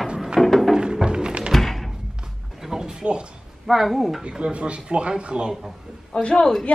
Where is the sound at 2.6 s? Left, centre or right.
Centre.